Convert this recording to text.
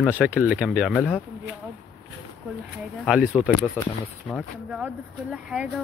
المشاكل اللي كان بيعملها؟ كان بيعض في كل حاجة. علي صوتك بس عشان الناس تسمعك. كان بيعض في كل حاجة.